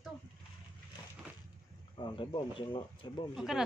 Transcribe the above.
Ah, kay ba mo siya nga, kay ba mo siya. Okay na.